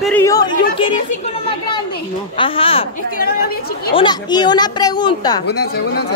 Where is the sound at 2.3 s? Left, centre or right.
Centre.